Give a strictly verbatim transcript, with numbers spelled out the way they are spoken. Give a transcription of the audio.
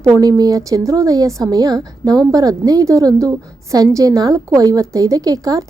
ಪೂರ್ಣಿಮೆಯ ಚಂದ್ರೋದಯ ಸಮಯ ನವೆಂಬರ್ ಹದಿನೈದರಂದು ಸಂಜೆ ನಾಲ್ಕು ಐವತ್ತೈದಕ್ಕೆ. ಕಾರ್ತಿಕ.